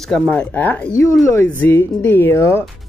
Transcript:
Kama Euros ndio.